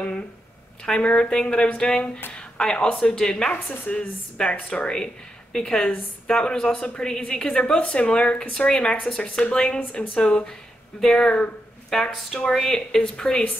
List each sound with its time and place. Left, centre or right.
0.8 s speech: centre
4.4 s speech: left
4.6 s speech: centre
11.9 s speech: centre